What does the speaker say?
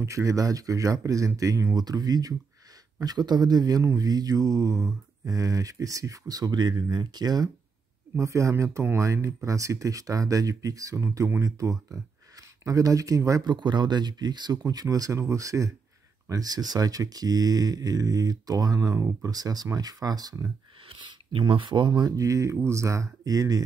Utilidade que eu já apresentei em outro vídeo, mas que eu estava devendo um vídeo específico sobre ele, né? Que é uma ferramenta online para se testar Dead Pixel no teu monitor, tá? Na verdade, quem vai procurar o Dead Pixel continua sendo você, mas esse site aqui, ele torna o processo mais fácil, né? E uma forma de usar ele.